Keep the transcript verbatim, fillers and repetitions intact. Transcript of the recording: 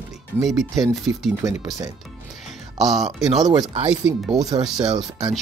Maybe ten, fifteen, twenty percent. Uh, in other words, I think both herself and